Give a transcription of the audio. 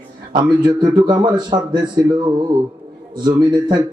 আমি যতটুকু আমার সাধ্যে ছিল জমিনে থাকতে।